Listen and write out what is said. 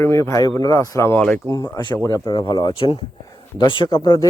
প্রেমী ভাই বোনেরা, আসসালামু আলাইকুম। আশা করি আপনারা ভালো আছেন। দর্শক, আপনারা।